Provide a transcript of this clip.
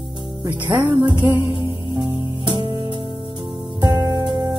We come again.